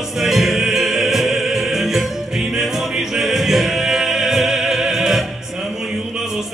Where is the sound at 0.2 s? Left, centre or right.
Centre.